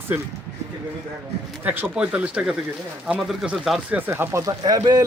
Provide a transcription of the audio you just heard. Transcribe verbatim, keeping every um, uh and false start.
Sell একশো পঁয়তাল্লিশ টাকা থেকে। আমাদের কাছে জার্সি আছে হাপাতা।